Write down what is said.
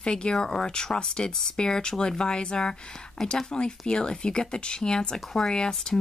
Figure or a trusted spiritual advisor. I definitely feel if you get the chance, Aquarius, to